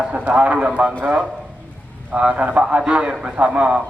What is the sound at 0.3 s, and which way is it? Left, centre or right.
A man's voice, right.